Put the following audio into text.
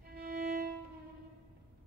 (no speech)